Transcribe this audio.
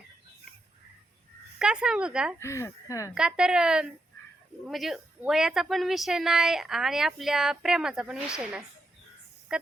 का सांगू का? का तर म्हणजे वयाचा पण विषय नाही आणि आपल्या प्रेमाचा पण विषय नाही. का?